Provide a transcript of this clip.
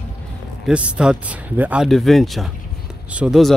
Let's start the adventure. So those are